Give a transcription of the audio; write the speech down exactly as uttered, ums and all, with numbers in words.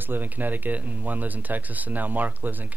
Live in Connecticut, and one lives in Texas, and now Mark lives in